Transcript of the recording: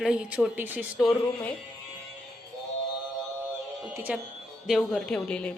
ही छोटीशी store room आहे, तिच्यात देवघर ठेवलेले आहे.